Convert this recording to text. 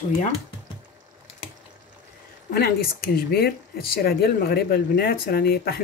شوية. وأنا عندي سكنجبير، هادشي راه ديال المغرب البنات، راني طحن.